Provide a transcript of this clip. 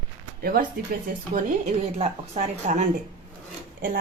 Reverse తిప్పేసేసుకొని ఇది ఇట్లా ఒకసారి ఇట్లా అనండి. ఇలా.